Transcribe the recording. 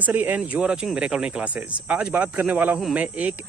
And you are watching Miracle Classes. आज बात करने वाला हूं मैं एक